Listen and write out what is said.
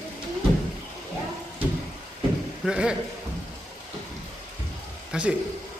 그래, 해. 다시.